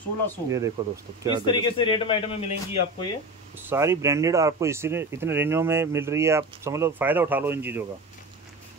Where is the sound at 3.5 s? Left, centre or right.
Centre.